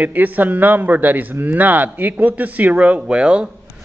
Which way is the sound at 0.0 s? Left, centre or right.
Right.